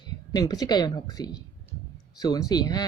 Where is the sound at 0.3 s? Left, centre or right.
Centre.